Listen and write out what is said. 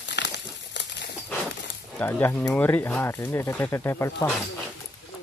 Tak jah nyuri hari ini teteh-teteh palpang.